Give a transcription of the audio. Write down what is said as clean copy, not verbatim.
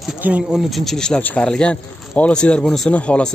2013-yil ishlab chiqarilgan. Xohlasanglar bunisini, xohlasanglar.